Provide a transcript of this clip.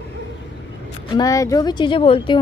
मैं जो भी चीज़ें बोलती हूँ।